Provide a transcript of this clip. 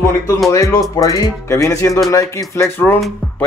Bonitos modelos por allí, que viene siendo el Nike Flex Run.